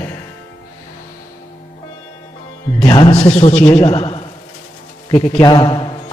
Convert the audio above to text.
ध्यान से सोचिएगा कि क्या।